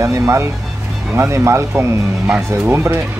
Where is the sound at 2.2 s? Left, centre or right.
Right.